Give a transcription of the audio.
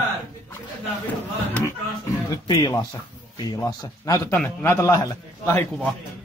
Nyt piilaa se. Piilaa se. Näytä tänne, näytä lähelle. Lähikuvaa.